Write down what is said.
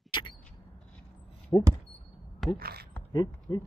Up, up, up, up.